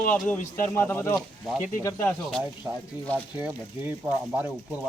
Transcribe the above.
આ બધો વિસ્તારમાં તમે તો ખેતી કરતા હશો. સાહેબ, સાચી વાત છે બધી, પણ અમારે ઉપર.